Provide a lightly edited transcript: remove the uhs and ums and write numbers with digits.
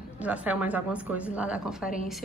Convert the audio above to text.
Já saiu mais algumas coisas lá da conferência.